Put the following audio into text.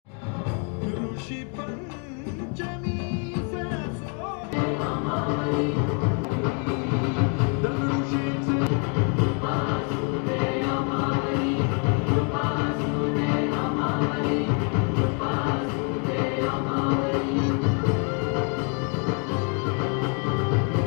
Rishi Panchami. Dagdusheth.